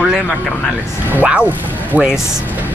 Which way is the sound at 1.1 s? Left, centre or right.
Centre.